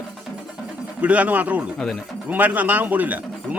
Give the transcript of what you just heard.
വിടുക എന്ന് മാത്രമേ ഉള്ളൂ. അതന്നെ. ഇവന്മാർ നന്നാകാൻ പോണില്ല.